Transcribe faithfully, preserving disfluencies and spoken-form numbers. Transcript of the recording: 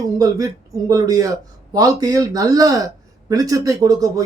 உங்கள் வீட் உங்களுடைய வாழ்க்கையில் நல்ல வெளிச்சத்தை கொடுக்க போகிறது.